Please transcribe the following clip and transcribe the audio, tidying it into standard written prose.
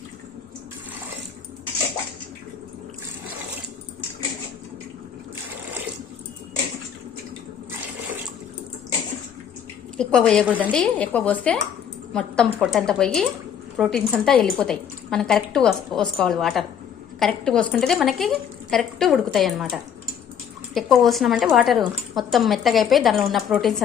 ఎక్కువ పోయకూడదండి. ఎక్కువ పోస్తే మొత్తం పొట్టంతా పోయి ప్రోటీన్స్ అంతా వెళ్ళిపోతాయి. మనం కరెక్ట్ పోసుకోవాలి వాటర్. కరెక్ట్ పోసుకుంటేనే మనకి కరెక్ట్ ఉడుకుతాయి అన్నమాట. ఎక్కువ పోసినామంటే వాటర్ మొత్తం మెత్తగా అయిపోయి దానిలో ఉన్న ప్రోటీన్స్.